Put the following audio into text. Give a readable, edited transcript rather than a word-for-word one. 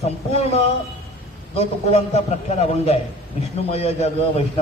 संपूर्ण जो तुकोबांचा प्रख्यात अभंग आहे, विष्णुमय जग वैष्णव.